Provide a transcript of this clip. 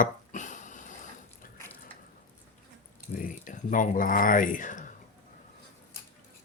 นี่น่องลาย